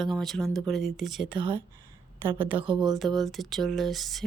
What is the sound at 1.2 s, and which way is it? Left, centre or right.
Speech, centre.